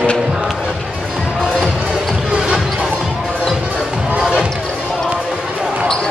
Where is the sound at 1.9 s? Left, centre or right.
Right.